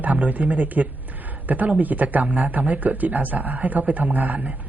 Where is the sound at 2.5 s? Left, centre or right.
Right.